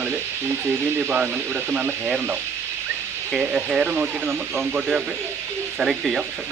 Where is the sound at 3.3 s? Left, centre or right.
Centre.